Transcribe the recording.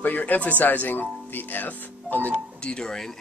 But you're emphasizing the F on the D Dorian.